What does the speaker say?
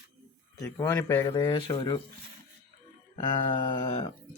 ചിക്കുമോൻ ഇപ്പോൾ ഏകദേശം ഒരു